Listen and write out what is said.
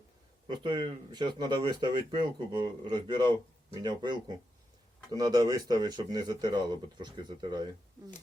Просто зараз треба виставити пилку, бо розбирав, міняв пилку. То треба виставити, щоб не затирало, бо трошки затирає.